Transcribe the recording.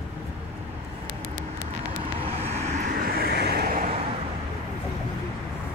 (no speech)